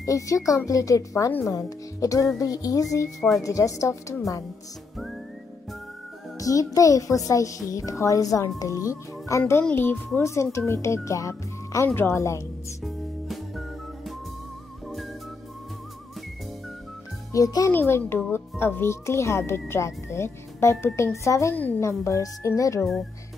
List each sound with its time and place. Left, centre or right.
0.0 s a child's voice: left
3.2 s a woman's voice: centre
3.4 s a child's voice: left
6.3 s a child's voice: left
9.8 s speech: left
10.2 s a child's voice: left
11.9 s speech: left
12.2 s speech: left
12.8 s music: centre
17.3 s a child's voice: left
17.6 s a child's voice: left